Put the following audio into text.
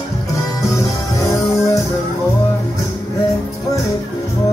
More than 24.